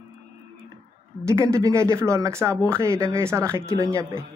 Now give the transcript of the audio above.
Diggante bi ngay def lool nag, saa boo xëyee da ngay saraxe kilo ñebbe.